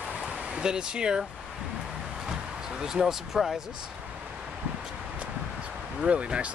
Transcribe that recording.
that is here, so there's no surprises. It's really nice.